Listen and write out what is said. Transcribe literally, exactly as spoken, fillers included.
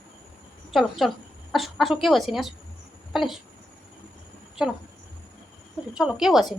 চলো চলো, আসো আসো, কেউ আসেনি, আসো, পালিয়ে আসো, চলো চলো, কেউ আসেনি।